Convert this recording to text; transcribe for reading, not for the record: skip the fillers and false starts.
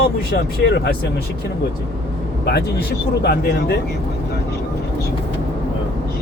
어마무시한 피해를 발생을 시키는 거지. 마진이 10%도 안 되는데. 상황에 본다는 그렇죠.